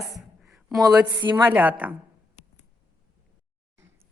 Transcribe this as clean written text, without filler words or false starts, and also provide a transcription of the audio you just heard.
Молодці, малята!